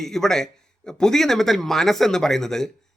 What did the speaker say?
ഇവിടെ പുതിയ നിയമത്തിൽ മനസ്സെന്ന് പറയുന്നത്